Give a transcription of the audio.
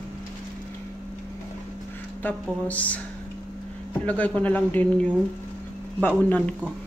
Tapos, ilagay ko na lang din yung baunan ko.